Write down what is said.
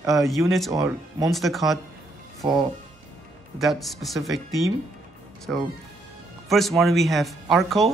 units or monster card for that specific theme. So first one, we have Arrco.